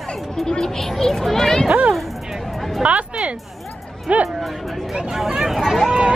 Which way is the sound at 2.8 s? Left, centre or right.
Right.